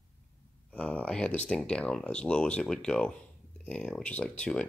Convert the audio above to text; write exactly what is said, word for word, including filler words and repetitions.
Uh, I had this thing down as low as it would go, and which is like two inches.